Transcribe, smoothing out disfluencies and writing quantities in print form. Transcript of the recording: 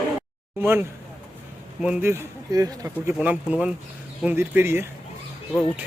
হনুমান মন্দির, ঠাকুরকে প্রণাম। হনুমান মন্দির পেরিয়ে এবার উঠে।